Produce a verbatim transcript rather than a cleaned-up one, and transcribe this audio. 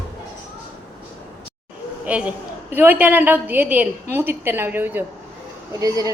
এই যে ওই তেনাটাও দিয়ে দেন, মুতিতে না, ওই যে ওই যে ওই যে।